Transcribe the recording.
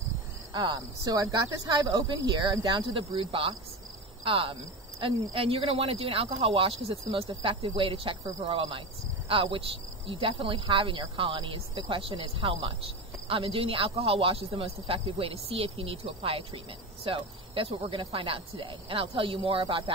So I've got this hive open here. I'm down to the brood box. And you're going to want to do an alcohol wash because it's the most effective way to check for varroa mites, which you definitely have in your colonies. The question is how much. And doing the alcohol wash is the most effective way to see if you need to apply a treatment. So that's what we're going to find out today. And I'll tell you more about that.